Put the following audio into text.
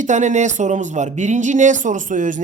Bir tane ne sorumuz var. Birinci ne sorusu özne.